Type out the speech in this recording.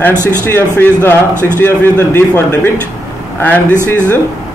And 60F is the D for debit, and this is